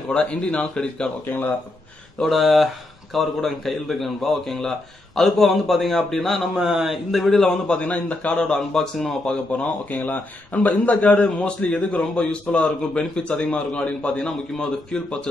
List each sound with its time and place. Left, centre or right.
0.1 s a man's voice: centre
2.2 s speech: centre
6.5 s speech: centre
7.6 s a man's voice: centre
9.8 s a man's voice: left